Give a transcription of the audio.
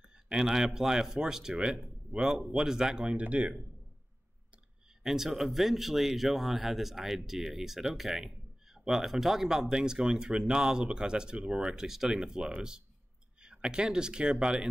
and I apply a force to it, well, what is that going to do? And so eventually Johann had this idea. He said, okay, well, if I'm talking about things going through a nozzle, because that's typically where we're actually studying the flows, I can't just care about it in